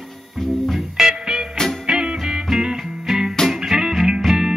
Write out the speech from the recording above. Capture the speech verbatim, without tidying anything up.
(no speech)